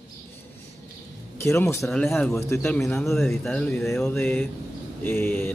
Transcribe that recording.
Quiero mostrarles algo. Estoy terminando de editar el video de